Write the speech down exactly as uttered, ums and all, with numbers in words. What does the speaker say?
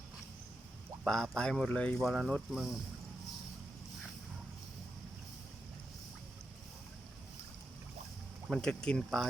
ปลาไปหมดเลยวรนุชมึง มันจะกินปลา